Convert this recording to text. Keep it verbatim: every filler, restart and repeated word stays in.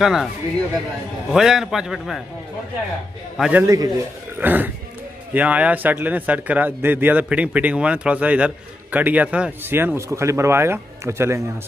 ना वीडियो कर रहा है। हो जाएगा ना पाँच मिनट में? हाँ जल्दी कीजिए। यहाँ आया शर्ट लेने, शर्ट करा दे दिया था, फिटिंग फिटिंग हुआ ना, थोड़ा सा इधर कट गया था सियन, उसको खाली मरवाएगा और चलेंगे यहाँ से।